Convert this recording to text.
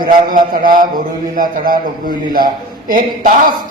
विरारला चढा, बोरिवलीला चढा, डोंबिवलीला, एक तास.